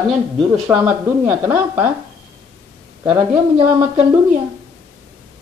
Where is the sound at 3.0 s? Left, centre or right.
Centre.